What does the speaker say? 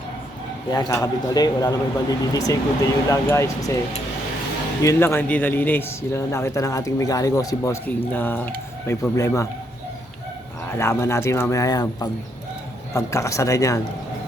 Ayan, kakabit ulit. Wala namang ibang lilinisin kundi yun lang guys. Kasi yun lang ang hindi nalinis. Yun lang ang nakita ng ating mekaniko, si Boss King, na may problema. Alaman natin mamaya yan pagkakasara niyan.